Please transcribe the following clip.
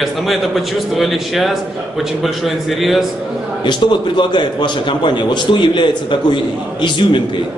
Мы это почувствовали сейчас, очень большой интерес. И что вот предлагает ваша компания? Вот что является такой изюминкой?